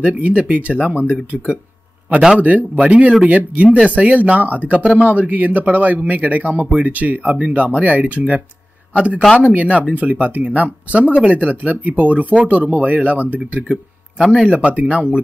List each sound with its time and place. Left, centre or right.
0.0 s speech: right
14.7 s speech: right